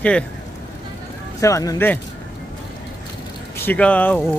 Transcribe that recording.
이렇게 왔는데 비가.